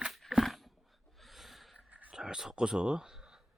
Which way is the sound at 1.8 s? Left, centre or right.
Right.